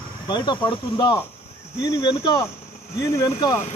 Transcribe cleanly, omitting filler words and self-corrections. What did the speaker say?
బయట పడుతుందా? దీని వెనుక.